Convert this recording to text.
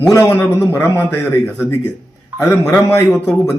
ಮೂಲ ಓನರ್ ಬಂದು ಮರಮ್ಮ ಅಂತ ಇದ್ದಾರೆ ಈಗ ಸದ್ಯಕ್ಕೆ. ಆದ್ರೆ ಮರಮ್ಮ ಇವತ್ತವರೆಗೂ.